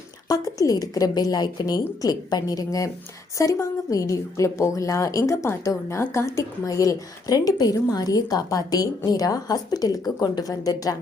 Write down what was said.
பக்கத்தில் இருக்கிற பெல் ஐக்கனையும் கிளிக் பண்ணிடுங்க. சரி வாங்க வீடியோக்குள்ளே போகலாம். இங்கே பார்த்தோன்னா கார்த்திக் மயில் ரெண்டு பேரும் மாரியை காப்பாற்றி நேராக ஹாஸ்பிட்டலுக்கு கொண்டு வந்துடுறாங்க.